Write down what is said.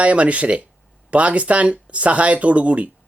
മനുഷ്യരെ പാകിസ്ഥാൻ സഹായത്തോടുകൂടി.